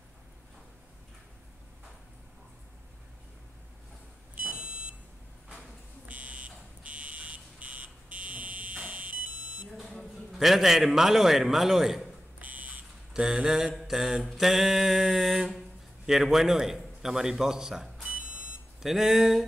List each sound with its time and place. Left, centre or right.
4.4 s a sound: right
6.0 s buzzer: right
9.8 s a man's voice: centre
12.4 s buzzer: right
13.1 s mantra: centre
13.7 s mantra: centre
16.1 s a man's voice: centre
18.0 s smoke detector: right
18.8 s mantra: centre